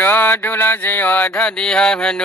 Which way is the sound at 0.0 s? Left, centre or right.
Left.